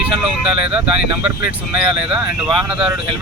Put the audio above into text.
లో ఉందా లేదా, దాని నెంబర్ ప్లేట్స్ ఉన్నాయా లేదా, అండ్ వాహనదారుడు హెల్మెట్.